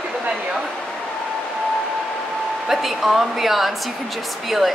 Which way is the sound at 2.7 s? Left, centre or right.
Centre.